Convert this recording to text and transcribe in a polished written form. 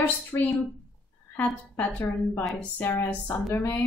Airstream hat pattern by Sarah Sundermeier.